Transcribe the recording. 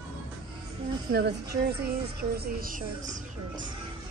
That's Nova's jerseys, jerseys, shirts, shirts.